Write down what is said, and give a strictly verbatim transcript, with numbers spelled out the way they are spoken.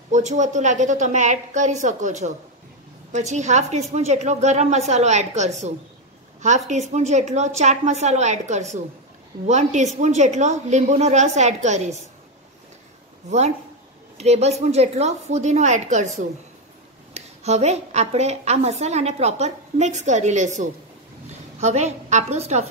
ઓછું વધતું લાગે તો તમે એડ કરી શકો છો. પછી હાફ ટીસ્પૂન જેટલો ગરમ મસાલો એડ કરશું. હાફ ટીસ્પૂન જેટલો ચાટ મસાલો એડ કરશું. વન ટીસ્પૂન જેટલો લીંબુનો રસ એડ કરીશ. One table spoon જેટલો ફુદીનો એડ કરશું. હવે આપણે આ મસાલાને પ્રોપર મિક્સ કરી લેશું. હવે આપણું સ્ટફિંગ.